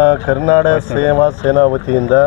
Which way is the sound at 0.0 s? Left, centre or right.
Centre.